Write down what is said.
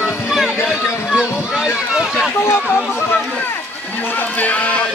En die wordt dan weer.